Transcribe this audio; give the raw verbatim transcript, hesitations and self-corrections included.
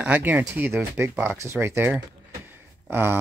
I guarantee those big boxes right there. Um,